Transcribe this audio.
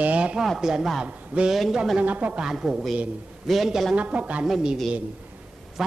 แต่พ่อเตือนว่าเวรย่อมไม่ระงับเพราะการผูกเวรเวรจะระงับเพราะการไม่มีเวร